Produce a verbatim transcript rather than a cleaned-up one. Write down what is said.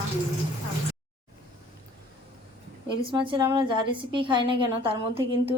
ইলিশ মাছের আমরা যা রেসিপি খাই না কেন, তার মধ্যে কিন্তু।